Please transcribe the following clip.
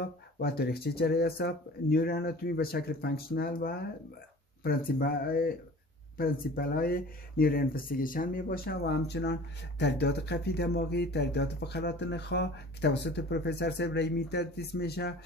و تاریخچه جراحی اعصاب، neuroanatomy به شکل functional و principle های neuroinvestigation می باشه و همچنان تردیدات قفی دماغی، تردیدات فقرات نخاع که توسط پروفسور صاحب رحیمی تدریس می‌شه.